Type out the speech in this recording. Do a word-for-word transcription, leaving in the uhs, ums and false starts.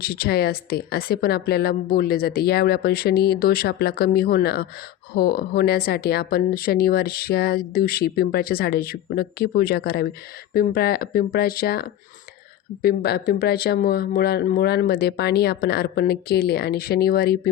छाया असते असे पण आपल्याला बोलले जाते. यावेळी आपण शनी दोष आपला कमी होणं हो होण्यासाठी आपण शनिवारच्या दिवशी पिंपळाच्या झाडाची नक्की पूजा करावी. पिंपळा पिंपळाच्या पिंप पिंपळाच्या मु मुळा मुळांमध्ये पाणी आपण अर्पण केले आणि शनिवारी.